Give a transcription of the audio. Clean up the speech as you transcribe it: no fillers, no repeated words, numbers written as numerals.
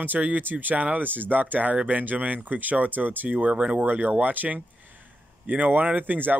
To our YouTube channel. This is Dr. Harry Benjamin. Quick shout out to you wherever in the world you're watching. You know, one of the things that